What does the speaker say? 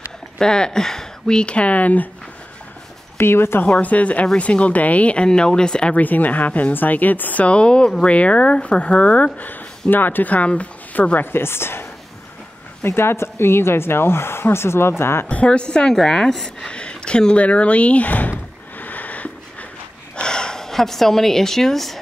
That we can be with the horses every single day and notice everything that happens. Like, it's so rare for her not to come for breakfast. Like, that's, you guys know, horses love that. Horses on grass can literally have so many issues.